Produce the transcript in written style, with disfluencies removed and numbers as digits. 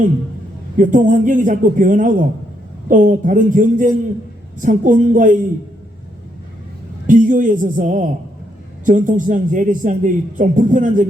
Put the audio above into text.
유통 환경이 자꾸 변하고 또 다른 경쟁 상권과의 비교에 있어서 전통시장, 재래시장들이 좀 불편한 점이.